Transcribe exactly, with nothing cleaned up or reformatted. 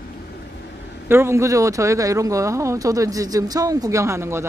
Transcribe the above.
여러분, 그죠? 저희가 이런 거 어, 저도 지금 처음 구경하는 거잖아요.